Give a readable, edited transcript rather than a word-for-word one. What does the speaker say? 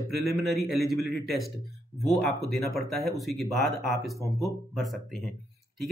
Preliminary eligibility test, वो आपको देना पड़ता है, उसी के बाद आप इस फॉर्म को भर सकते हैं। ठीक है।